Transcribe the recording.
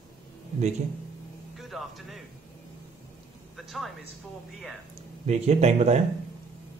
देखिए। Good afternoon. The time is 4 p.m. देखिए time बताया।